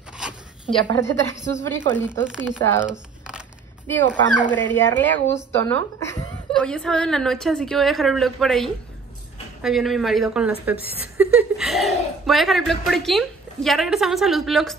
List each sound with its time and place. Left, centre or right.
0.9 s speech: centre
1.3 s a woman's voice: left
1.6 s speech: centre
2.0 s a woman's voice: centre
2.9 s a sound: centre
4.1 s a woman's voice: centre